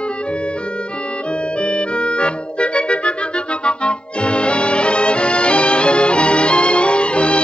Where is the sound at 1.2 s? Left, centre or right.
Left.